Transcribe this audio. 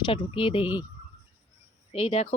ঢুকিয়ে দেই। এই দেখো।